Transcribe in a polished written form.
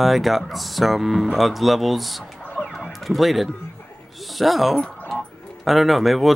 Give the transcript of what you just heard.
I got some of the levels completed. So, I don't know, maybe we'll